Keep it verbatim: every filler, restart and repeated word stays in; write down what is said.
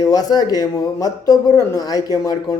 ಹೊಸ ಗೇಮು ಮತ್ತೊಬ್ಬರನ್ನು ಆಯ್ಕೆ ಮಾಡಿಕೊಂಡು.